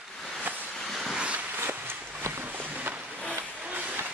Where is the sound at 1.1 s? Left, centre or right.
Right.